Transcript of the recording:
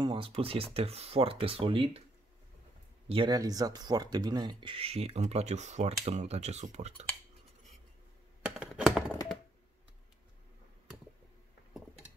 Cum am spus, este foarte solid, e realizat foarte bine și îmi place foarte mult acest suport.